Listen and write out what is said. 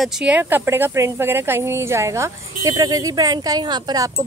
अच्छी है, कपड़े का प्रिंट वगैरह कहीं नहीं जाएगा। ये प्रकृति ब्रांड का यहाँ पर आपको।